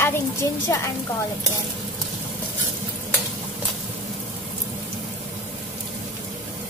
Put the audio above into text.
Adding ginger and garlic in.